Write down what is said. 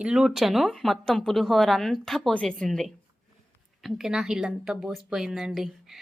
ఇల్లు ఊడ్చాను, మొత్తం పులిహోర అంతా పోసేసింది. ఓకేనా, ఇల్లంతా బోసిపోయిందండి.